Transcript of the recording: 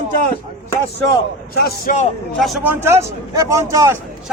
50, 700, 700, 750, এ 50।